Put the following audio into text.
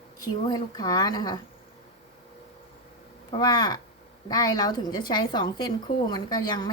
คิ้วให้ลูกค้านะคะ เพราะว่าได้เราถึงจะใช้สองเส้นคู่มันก็ยังไม่